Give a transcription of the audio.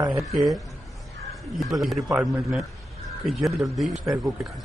है कि ये डिपार्टमेंट ने कि जल्दी जल्दी इस पैसे को।